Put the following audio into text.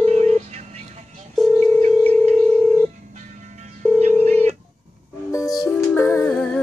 Miss you much.